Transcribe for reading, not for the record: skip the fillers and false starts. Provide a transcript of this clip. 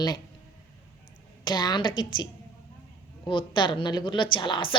కాండ్రకిచ్చి వస్తారు నలుగురిలో చాలా.